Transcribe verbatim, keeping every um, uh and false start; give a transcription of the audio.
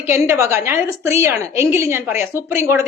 എന്റെ വക, ഞാനൊരു സ്ത്രീയാണ് എങ്കിലും ഞാൻ പറയാം, സുപ്രീം കോടതി.